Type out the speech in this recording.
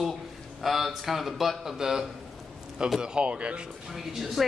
It's kind of the butt of the hog, actually.